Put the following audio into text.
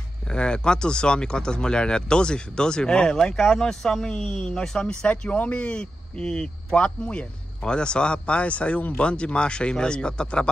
É, quantos homens, quantas mulheres, né? 12 irmãos? É, lá em casa nós somos em 7 homens e 4 mulheres. Olha só, rapaz, saiu um bando de macho aí mesmo pra tá trabalhando.